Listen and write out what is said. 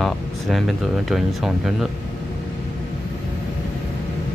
好，时间变左右91冲圈了。